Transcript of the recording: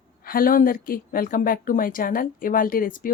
Hello అందరికీ, welcome back to my channel. ఇవాళ recipe.